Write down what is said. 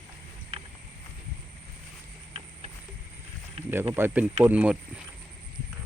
เดี๋ยวก็ไปเป็นป่นหมด